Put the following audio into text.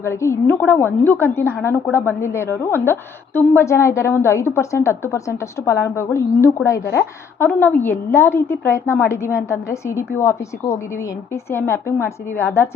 ಇನ್ನೂ ಕೂಡ ಒಂದು ಕಂತಿನ ಹಣನೂ ಕೂಡ ಬಂದಿಲ್ಲದೆ ಇರೋರು ಒಂದು ತುಂಬ ಜನ ಇದ್ದಾರೆ. ಒಂದು 5%, 10% ಅಷ್ಟು ಫಲಾನುಭವಿಗಳು ಇನ್ನೂ ಕೂಡ ಇದ್ದಾರೆ. ಅವರು ನಾವು ಎಲ್ಲ ರೀತಿ ಪ್ರಯತ್ನ ಮಾಡಿದ್ದೀವಿ ಅಂತಂದರೆ CDPO ಆಫೀಸಿಗೂ ಹೋಗಿದ್ದೀವಿ, NPCI mapping ಮಾಡಿಸಿದ್ದೀವಿ, ಆಧಾರ್.